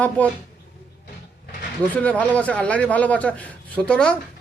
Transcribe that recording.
মহব্বত, রসুলের ভালোবাসা আল্লাহরই ভালোবাসা। সুতরাং